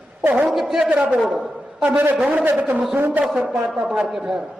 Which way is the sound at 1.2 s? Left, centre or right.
Centre.